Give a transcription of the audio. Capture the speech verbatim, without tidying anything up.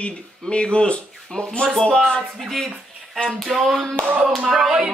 Migos, Motorsports. We did um Don't Don't Mind.